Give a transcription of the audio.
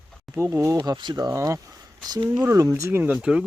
보고 갑시다. 식물을 움직이는 건 결국.